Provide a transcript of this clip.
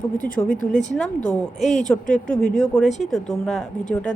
কিছু ছবি তুলেছিলাম। তো এই ছোট্ট একটু ভিডিও করেছি, তো তোমরা ভিডিওটা।